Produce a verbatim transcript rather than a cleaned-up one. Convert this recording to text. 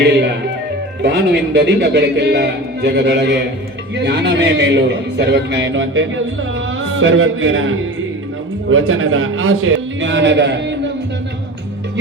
ಇಲ್ಲ ಭಾನುವಿಂದಧಿಕ ಬೆಳಕಿಲ್ಲ ಜಗದೊಳಗೆ, ಜ್ಞಾನವೇ ಮೇಲು ಸರ್ವಜ್ಞ ಎನ್ನುವಂತೆ ಸರ್ವಜ್ಞನ ವಚನದ ಆಶಯ ಜ್ಞಾನದ.